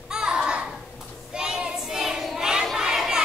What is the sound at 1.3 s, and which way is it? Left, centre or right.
Child singing, centre.